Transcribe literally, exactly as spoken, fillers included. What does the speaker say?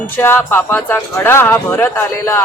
तुमच्या पापाचा घडा हा भरत आलेला.